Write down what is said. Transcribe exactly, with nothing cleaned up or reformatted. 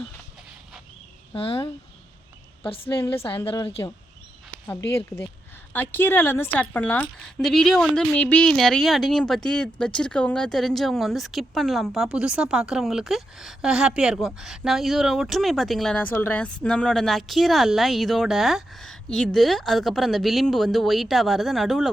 ஆ பர்ஸ்லைனில் சாயந்தரம் வரைக்கும் அப்படியே இருக்குது. அக்கீராலேருந்து ஸ்டார்ட் பண்ணலாம். இந்த வீடியோ வந்து மேபி நிறைய அடினியம் பற்றி வச்சுருக்கவங்க, தெரிஞ்சவங்க வந்து ஸ்கிப் பண்ணலாம்ப்பா. புதுசாக பார்க்குறவங்களுக்கு ஹாப்பியாக இருக்கும். நான் இது ஒரு ஒற்றுமை பார்த்தீங்களா, நான் சொல்கிறேன். நம்மளோட அந்த அக்கீராவில் இதோட இது, அதுக்கப்புறம் அந்த விளிம்பு வந்து ஒயிட்டாக வர்றது, நடுவில்.